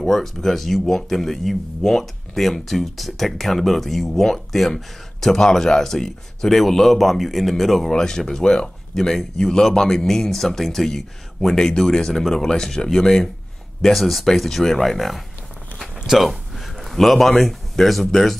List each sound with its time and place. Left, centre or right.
0.0 s a man's voice: centre
16.1 s a sound: centre
17.4 s speech: centre